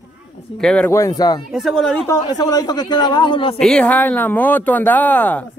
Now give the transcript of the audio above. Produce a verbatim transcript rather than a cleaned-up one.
Qué vergüenza. Ese voladito, ese voladito que queda abajo lo hace. Hija, en la moto anda.